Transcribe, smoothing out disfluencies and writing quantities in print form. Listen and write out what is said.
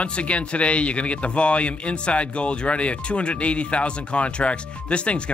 Once again today, you're going to get the volume inside gold. You're already at 280,000 contracts. This thing's going